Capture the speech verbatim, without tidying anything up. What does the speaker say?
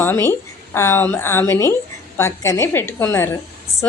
స్వామి ఆమెని పక్కనే పెట్టుకున్నారు. సో.